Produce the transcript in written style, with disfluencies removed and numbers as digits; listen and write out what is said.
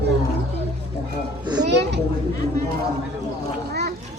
นะครับเป็นภูมิที่ดีงามนะครับ